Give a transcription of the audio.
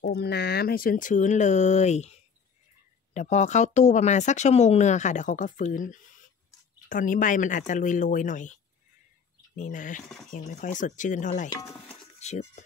อมน้ำให้ชื้นๆเลย เดี๋ยวพอเข้าตู้ประมาณสักชั่วโมงนึงค่ะ เดี๋ยวเขาก็ฟื้น ตอนนี้ใบมันอาจจะโรยๆหน่อย นี่นะ ยังไม่ค่อยสดชื่นเท่าไหร่ ชึบ